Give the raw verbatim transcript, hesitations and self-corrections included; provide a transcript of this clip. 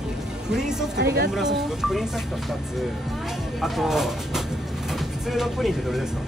プリンソフトとモンブランソフト、プリンソフトふたつ、あと普通のプリンってどれですか？